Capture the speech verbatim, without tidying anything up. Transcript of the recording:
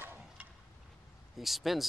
He spins.